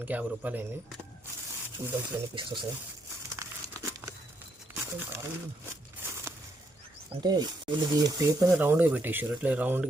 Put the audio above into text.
50 రూపాయలు అయింది. చూద్దాం ఎన్ని పీసెస్ వస్తాయి. అంటే వీళ్ళది పేపర్ రౌండ్గా పెట్టేసారు, ఇట్లా రౌండ్.